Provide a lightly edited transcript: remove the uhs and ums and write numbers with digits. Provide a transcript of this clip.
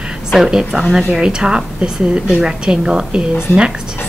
So it's on the very top. This is the rectangle is next.